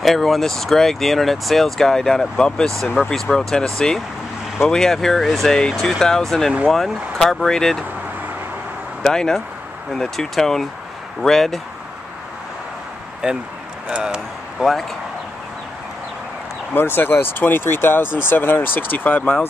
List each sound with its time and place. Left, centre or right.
0.0 s speech: centre
9.0 s speech: centre
13.2 s speech: centre
13.8 s a sound: centre
16.7 s speech: left